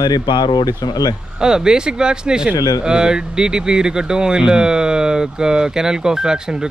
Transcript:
மாதிரி பார்வோ டிஸ்டம் അല്ലേ? அதான் பேசிக் வேக்சினேஷன், டிடிபி இருக்கட்டும், இல்லை kennel cough vaccine.